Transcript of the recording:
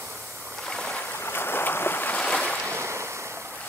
(no speech)